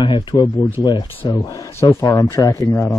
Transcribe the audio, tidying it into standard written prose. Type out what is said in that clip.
I have 12 boards left, so far I'm tracking right on.